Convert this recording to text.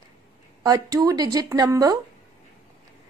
A two-digit number.